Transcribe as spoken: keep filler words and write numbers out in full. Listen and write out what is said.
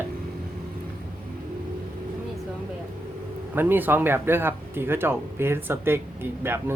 มีสองแบบ มันมีสองแบบเด้อครับ ที่เขาเจ้าไปเฮ็ดสเต็กอีกแบบหนึ่ง.